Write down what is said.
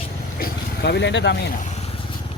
கபிலன்ற தமையனா?